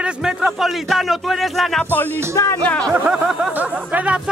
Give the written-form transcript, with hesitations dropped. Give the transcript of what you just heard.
Eres metropolitano, tú eres la napolitana. Pedazo.